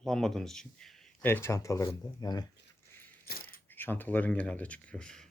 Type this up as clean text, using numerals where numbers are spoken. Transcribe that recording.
Kullanmadığımız için el çantalarında, yani çantaların genelde çıkıyor.